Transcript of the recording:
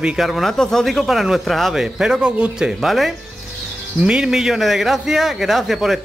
Bicarbonato sódico para nuestras aves. Espero que os guste, ¿vale? Mil millones de gracias, gracias por estar.